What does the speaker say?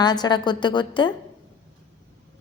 নাড়াচাড়া করতে করতে।